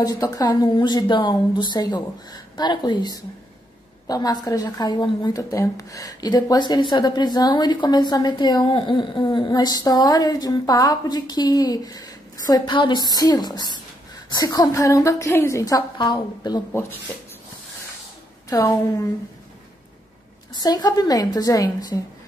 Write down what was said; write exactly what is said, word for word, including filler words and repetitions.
Tocar no ungidão do Senhor. Para com isso. A máscara já caiu há muito tempo. E depois que ele saiu da prisão, ele começou a meter um, um, uma história de um papo de que foi Paulo e Silas. Se comparando a quem, gente? A Paulo, pelo amor de Deus. Então, sem cabimento, gente.